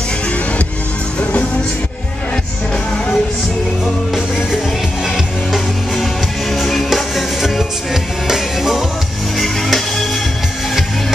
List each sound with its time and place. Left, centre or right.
5.0 s music: centre
9.4 s music: centre